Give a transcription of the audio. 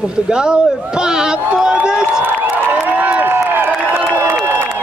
Portugal. Pá, foda-se! É nóis!